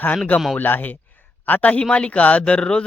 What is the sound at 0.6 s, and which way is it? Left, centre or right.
Speech, left.